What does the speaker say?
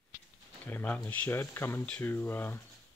Okay, I'm out in the shed coming to